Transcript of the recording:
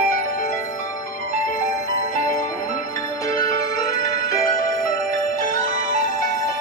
(no speech)